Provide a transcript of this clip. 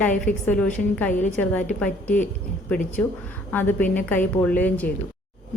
ഡൈഫിക്സ് solution കയ്യിൽ ചെറുതായിട്ട് പറ്റി പിടിച്ചു. അത് പിന്നെ കൈ പൊള്ളുകയും ചെയ്തു.